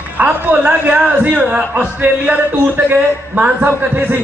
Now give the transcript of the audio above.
آ بھولا گیا، اسیں آسٹریلیا دے ٹور تے گئے، مان صاحب اکٹھے سی۔